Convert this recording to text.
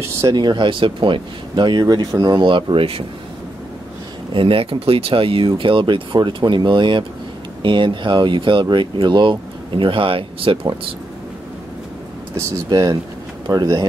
Setting your high set point. Now you're ready for normal operation. And that completes how you calibrate the 4 to 20 milliamp and how you calibrate your low and your high set points. This has been part of the